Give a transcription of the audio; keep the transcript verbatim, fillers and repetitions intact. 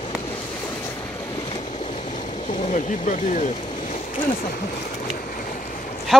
صور مجيد بعد. وين الصح؟